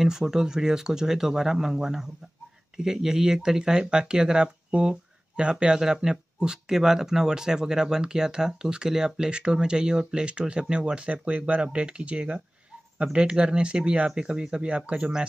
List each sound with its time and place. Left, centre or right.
0.0 s speech: centre